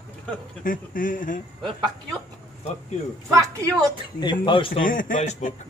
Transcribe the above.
Well, fuck you. Fuck you. Fuck you. I-post on Facebook.